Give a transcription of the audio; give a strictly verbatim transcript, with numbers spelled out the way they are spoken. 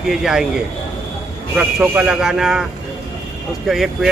किए जाएंगे। वृक्षों का लगाना, उसके एक पेड़।